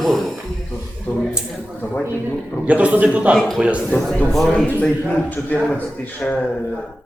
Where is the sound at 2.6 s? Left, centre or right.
Right.